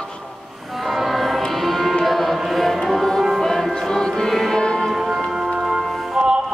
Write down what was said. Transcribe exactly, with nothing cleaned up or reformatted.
Maria, wir rufen zu dir.